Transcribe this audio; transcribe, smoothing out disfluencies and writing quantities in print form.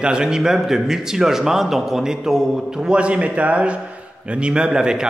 Dans un immeuble de multilogement, donc on est au troisième étage, un immeuble avec